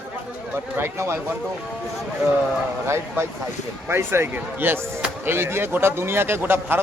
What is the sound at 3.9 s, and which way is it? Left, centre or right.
A man's voice, right.